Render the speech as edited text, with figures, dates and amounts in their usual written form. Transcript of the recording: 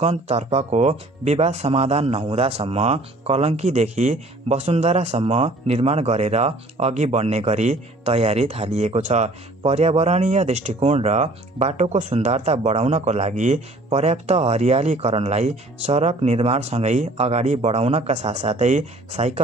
तर्फको विवाद समाधान नहुँदासम्म कलङ्कीदेखि वसुन्धरासम्म निर्माण गरेर अघि बढ्ने गरी तयारी थालिएको छ। पर्यावरणीय दृष्टिकोण र बाटोको सुन्दरता बढाउनको लागि पर्याप्त हरियालीकरणलाई सडक निर्माणसँगै अगाडि बढाउनका साथसाथै साइकल।